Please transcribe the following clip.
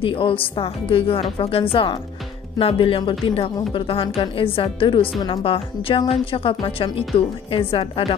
Di All Star Gegar Vaganza. Nabil yang bertindak mempertahankan Ezad terus menambah, jangan cakap macam itu, Ezad ada.